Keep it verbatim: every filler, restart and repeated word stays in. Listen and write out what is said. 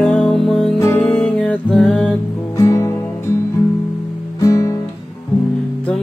Kau mengingat aku.